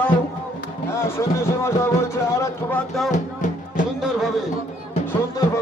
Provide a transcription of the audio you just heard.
হ্যাঁ, সন্ন্যাসী মশাই বলছে আর একটু বাদ দাও, সুন্দরভাবে সুন্দরভাবে।